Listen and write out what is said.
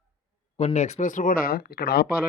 కొన్ని ఎక్స్ప్రెస్లు కూడా ఇక్కడ ఆపాలని.